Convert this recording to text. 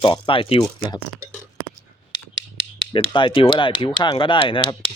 ตอกใต้ติวนะครับ เป็นใต้ติวก็ได้ผิวข้างก็ได้นะครับ